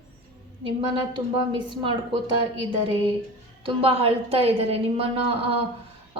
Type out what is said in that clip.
ನಿಮ್ಮನ್ನು ತುಂಬ ಮಿಸ್ ಮಾಡ್ಕೋತಾ ಇದ್ದಾರೆ, ತುಂಬ ಅಳ್ತಾ ಇದ್ದಾರೆ ನಿಮ್ಮನ್ನು.